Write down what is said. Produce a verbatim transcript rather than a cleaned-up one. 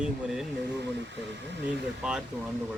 முறையில் நிரூபணித்திருக்கும். நீங்கள் பார்த்து உணர்ந்து கொள்ள.